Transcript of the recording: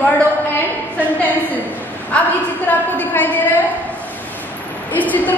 Word and sentences. अब ये चित्र आपको दिखाई दे रहा है, इस चित्र।